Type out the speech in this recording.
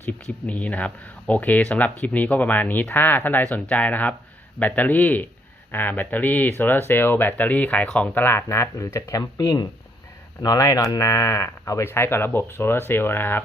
คลิปนี้นะครับ โอเคสำหรับคลิปนี้ก็ประมาณนี้ถ้าท่านใดสนใจนะครับ แบตเตอรี่ แบตเตอรี่โซลาร์เซลล์แบตเตอรี่ขายของตลาดนัด หรือจะแคมปิ้ง นอนไร่นอนนา เอาไปใช้กับระบบโซลาร์เซลล์นะครับ